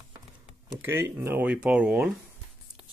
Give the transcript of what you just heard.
Okay, now we power on.